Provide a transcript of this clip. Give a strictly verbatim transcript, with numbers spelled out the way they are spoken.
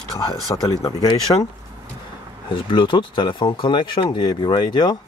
Car has satellite navigation, has Bluetooth, telephone connection, D A B radio.